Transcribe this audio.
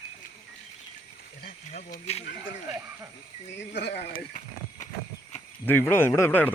ഇത് ഇവിടെ ഇവിടെ ഇവിടെ.